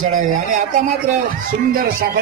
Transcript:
चढाई आणि आता मात्र सुंदर साखळी.